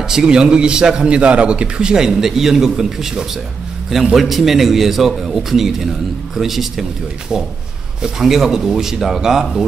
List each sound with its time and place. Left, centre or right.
0.1 s a man's voice: centre